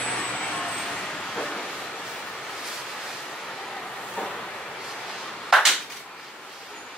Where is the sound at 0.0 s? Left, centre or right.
Centre.